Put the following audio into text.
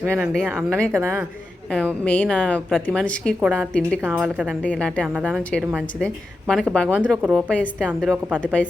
నిజమేనండి, అన్నమే కదా మెయిన్. ప్రతి మనిషికి కూడా తిండి కావాలి కదండి. ఇలాంటి అన్నదానం చేయడం మంచిదే. మనకి భగవంతుడు ఒక రూపాయి ఇస్తే అందులో ఒక 10 పైసలు.